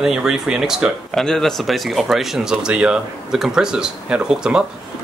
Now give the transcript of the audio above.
And then you're ready for your next go. And that's the basic operations of the compressors, how to hook them up.